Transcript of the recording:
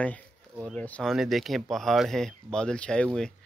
और सामने देखें पहाड़ हैं, बादल छाए हुए।